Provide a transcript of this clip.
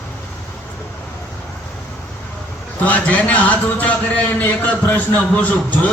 તો આ જેને હાથ ઊંચા કર્યા એને એક જ પ્રશ્ન પૂછું. જો.